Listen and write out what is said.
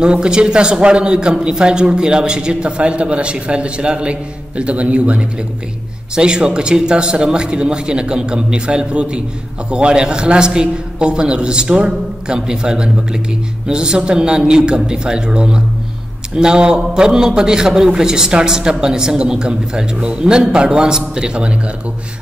نو که چیرې تاسو غواړئ نوی company file جوړ کړئ، را به شئ چېرته؟ فایل ته به راشئ. فایل ته چې راغلی، دلته به new باندې کلیک وکړئ. صحیح شو. که چیرې تاسو سره مخکې د مخکې نه کوم company file پروت وي او که غواړئ هغه خلاص کړئ، open or restore company file باندې به کلیک کړئ. نو زه څه ورته نه new company file جوړوم. نو پرون موږ په دې خبرې وکړه چې start setup باندې څنګه موږ company file جوړو. نن په advance طریقه باندې کار کوو.